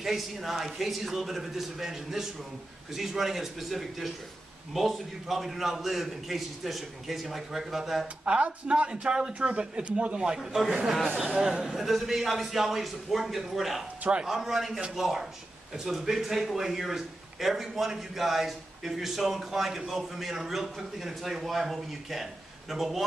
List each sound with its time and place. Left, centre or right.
0.0 s a man's voice: centre
8.3 s a man's voice: right
11.8 s a man's voice: centre